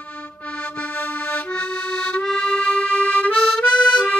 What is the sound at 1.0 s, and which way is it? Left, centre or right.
Music, left.